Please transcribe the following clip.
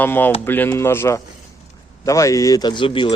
Мав, блін, ножа. Давай и этот зубило.